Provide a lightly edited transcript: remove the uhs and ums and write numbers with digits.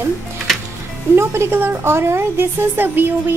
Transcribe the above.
No particular order. This is the VOV.